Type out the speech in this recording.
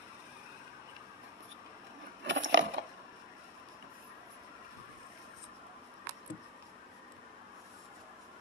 (no speech)